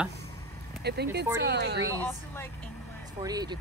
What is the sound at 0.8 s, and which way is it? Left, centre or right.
Speech, right.